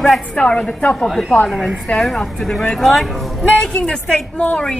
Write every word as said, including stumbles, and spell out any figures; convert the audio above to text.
Red star on the top of the Parliament Stone after the World War, making the state more.